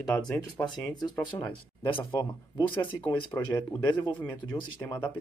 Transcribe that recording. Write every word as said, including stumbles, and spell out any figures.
Dados entre os pacientes e os profissionais. Dessa forma, busca-se com esse projeto o desenvolvimento de um sistema adaptado.